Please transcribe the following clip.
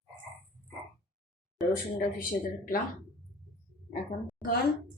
রসুনটা পিষে রাখলাম। এখন।